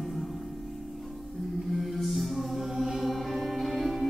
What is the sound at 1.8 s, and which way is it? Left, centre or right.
Music, centre.